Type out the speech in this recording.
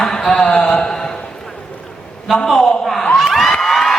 น้องโบค่ะ